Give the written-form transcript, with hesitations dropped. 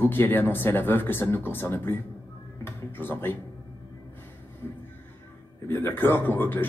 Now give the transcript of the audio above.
Vous qui allez annoncer à la veuve que ça ne nous concerne plus. Je vous en prie. Eh bien d'accord, convoque la